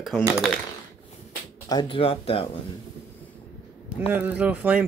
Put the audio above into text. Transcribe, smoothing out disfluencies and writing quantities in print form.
Come with it. I dropped that one. You know, there's little flame.